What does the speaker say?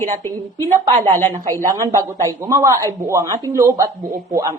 Nating pinapaalala na kailangan bago tayo gumawa ay buo ang ating loob at buo po ang